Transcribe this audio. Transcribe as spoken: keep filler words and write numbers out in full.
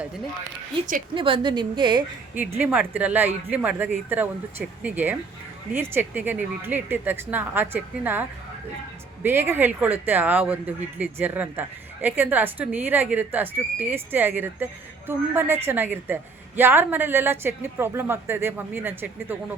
ಇದ್ದೀನಿ. ಈ ಚಟ್ನಿ ಬಂದು ನಿಮಗೆ ಇಡ್ಲಿ ಮಾಡ್ತೀರಲ್ಲ, ಇಡ್ಲಿ ಮಾಡಿದಾಗ ಈ ಥರ ಒಂದು ಚಟ್ನಿಗೆ, ನೀರು ಚಟ್ನಿಗೆ ನೀವು ಇಡ್ಲಿ ಇಟ್ಟಿದ ತಕ್ಷಣ ಆ ಚಟ್ನಿನ ಬೇಗ ಹೇಳ್ಕೊಳ್ಳುತ್ತೆ ಆ ಒಂದು ಇಡ್ಲಿ ಜರ್ರಂತ. ಏಕೆಂದರೆ ಅಷ್ಟು ನೀರಾಗಿರುತ್ತೆ, ಅಷ್ಟು ಟೇಸ್ಟಿ ಆಗಿರುತ್ತೆ, ತುಂಬಾ ಚೆನ್ನಾಗಿರುತ್ತೆ. ಯಾರ ಮನೇಲೆಲ್ಲ ಚಟ್ನಿ ಪ್ರಾಬ್ಲಮ್ ಆಗ್ತಾಯಿದೆ, ಮಮ್ಮಿ ನಾನು ಚಟ್ನಿ ತೊಗೊಂಡು.